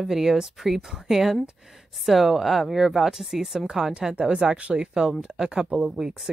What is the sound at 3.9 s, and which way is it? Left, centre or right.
Speech, right.